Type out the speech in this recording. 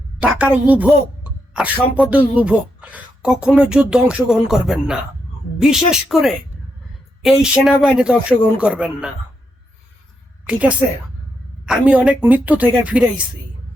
টাকার লোভ হোক আর সম্পদের লোভ হোক, কখনো যুদ্ধ অংশগ্রহণ করবেন না। বিশেষ করে এই সেনাবাহিনীতে অংশগ্রহণ করবেন না, ঠিক আছে? আমি অনেক মৃত্যু থেকে ফিরাইছি।